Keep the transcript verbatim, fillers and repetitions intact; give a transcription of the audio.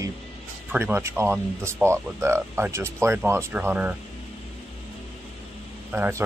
Pretty much on the spot with that. I just played Monster Hunter, and I took